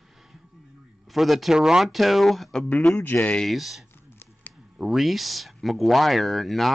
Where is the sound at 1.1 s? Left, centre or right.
Centre.